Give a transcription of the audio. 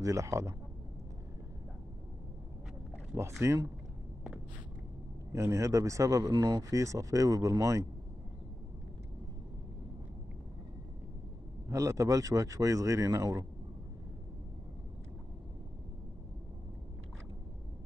لحالها. لاحظين؟ يعني هذا بسبب انه في صفاوي بالمي. هلا تبلشوا هيك شوي صغير ينقوروا.